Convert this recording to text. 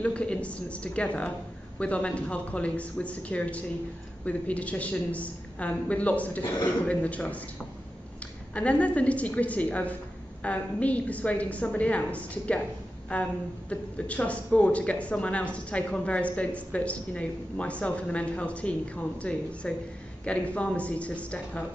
Look at incidents together with our mental health colleagues, with security, with the paediatricians, with lots of different people in the trust. And then there's the nitty-gritty of me persuading somebody else to get the trust board to get someone else to take on various bits that, you know, myself and the mental health team can't do. So getting pharmacy to step up.